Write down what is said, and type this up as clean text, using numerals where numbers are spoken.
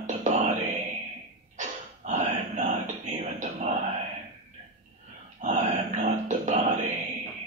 The body. I am not even the mind. I am not the body.